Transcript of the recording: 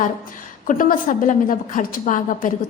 కుటుంబ సభ్యుల మీద ఖర్చు బాగా పెరుగుతుంది.